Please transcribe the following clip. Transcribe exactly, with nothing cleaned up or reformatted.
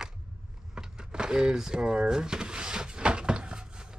is our